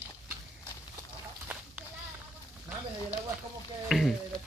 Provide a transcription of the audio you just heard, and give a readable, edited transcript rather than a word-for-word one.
El agua es como que.